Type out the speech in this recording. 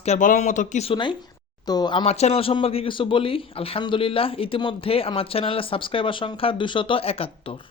আর বলার মতো কিছু নাই। তো আমার চ্যানেল সম্পর্কে কিছু বলি। আলহামদুলিল্লাহ, ইতিমধ্যে আমার চ্যানেলের সাবস্ক্রাইবার সংখ্যা 271।